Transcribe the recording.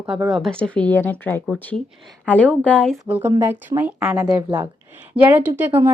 আবার অভ্যাসটা ফিরিয়ে আনার ট্রাই করছি। Hello guys, welcome back to my another vlog. যারা টুকটাক আমার